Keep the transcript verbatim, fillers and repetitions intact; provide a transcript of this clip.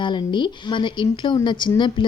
మన ఇంట్లో ఉన్న చిన్న పిల్లలు.